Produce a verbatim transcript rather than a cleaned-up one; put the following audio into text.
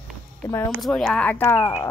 In my inventory, I, I got.